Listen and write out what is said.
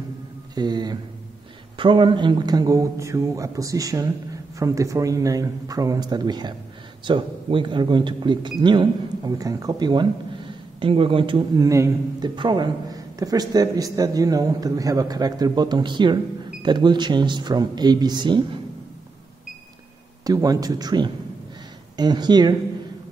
Program, and we can go to a position from the 49 programs that we have. So we are going to click new, and we can copy one, and we're going to name the program. The first step is that you know that we have a character button here that will change from ABC to 1, 2, 3. And here